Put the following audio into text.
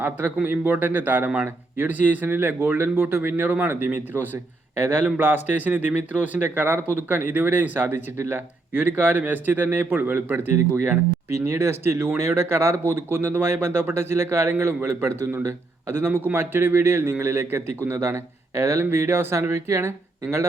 അത്രക്കും ഇമ്പോർട്ടന്റ് താരമാണ്. ഈ ഒരു സീസണിലെ ഗോൾഡൻ ബൂട്ട് വിന്നറുമാണ് ദിമിത്രിയോസ്. ഏതായാലും ബ്ലാസ്റ്റേഴ്സിന് ദിമിത്രിയോസിന്റെ കരാർ പുതുക്കാൻ ഇതുവരെയും സാധിച്ചിട്ടില്ല. ഈ ഒരു കാര്യം ST തന്നെ ഇപ്പോൾ വെളിപ്പെടുത്തിയിരിക്കുകയാണ്. പിന്നീട് ST ലൂണയുടെ കരാർ പുതുക്കുന്നതുമായി ബന്ധപ്പെട്ട ചില കാര്യങ്ങളും വെളിപ്പെടുത്തുന്നുണ്ട്. അത് നമുക്ക് മറ്റൊരു വീഡിയോയിൽ നിങ്ങളിലേക്ക് എത്തിക്കുന്നതാണ്. ഏതായാലും വീഡിയോ അവസാനിപ്പിക്കുകയാണ്. നിങ്ങളുടെ